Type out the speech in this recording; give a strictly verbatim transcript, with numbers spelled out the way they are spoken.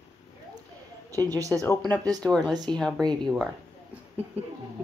Ginger says, open up this door and let's see how brave you are.